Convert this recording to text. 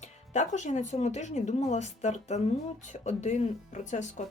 Також я на цьому тижні думала стартануть один процес.